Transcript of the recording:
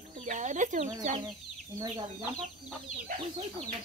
Ya eres. ¿Y no hay gavilán? Pues hay, pero no.